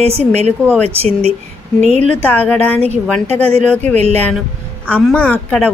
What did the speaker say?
మెలకువ వచ్చింది. నీళ్లు తాగడానికి వంటగదిలోకి వెళ్ళాను. అమ్మ అక్కడ.